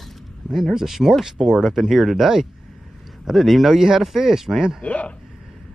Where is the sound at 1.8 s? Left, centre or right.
Centre.